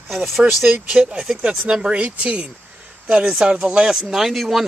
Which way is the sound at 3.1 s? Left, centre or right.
Centre.